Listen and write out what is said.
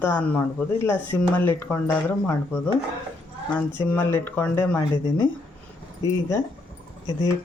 On ಮಾಡ್ಬೋದು, ಇಲ್ಲ ಸಿಮ್ಮಲ್ಲಿ ಇಟ್ಕೊಂಡಾದರೂ ಮಾಡ್ಬೋದು. ನಾನು ಸಿಮ್ಮಲ್ಲಿ ಇಟ್ಕೊಂಡೇ ಮಾಡಿದ್ದೀನಿ. ಈಗ ಇದು.